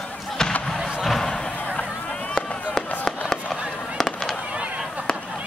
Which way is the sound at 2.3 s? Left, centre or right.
Centre.